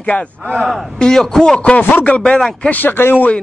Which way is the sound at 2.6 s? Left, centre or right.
Left.